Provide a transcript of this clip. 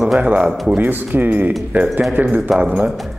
Verdade. Por isso que tem aquele ditado, né?